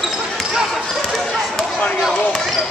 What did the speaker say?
Trying to get a roll.